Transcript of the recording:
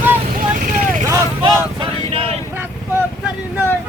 রাজপথ ছাড়ি নাই। রাজপথ ছাড়ি নাই।